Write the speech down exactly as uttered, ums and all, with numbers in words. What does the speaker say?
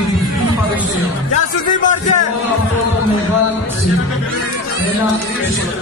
Γεια σου, Δήμαρχε! Όλο αυτό το μεγάλο ταξίδι. Ένα.